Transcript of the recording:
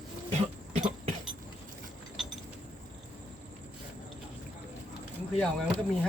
มันเขย่าไงมันก็มี